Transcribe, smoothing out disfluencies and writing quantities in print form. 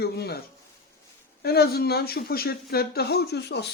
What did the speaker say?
Bunlar. En azından şu poşetler daha ucuz.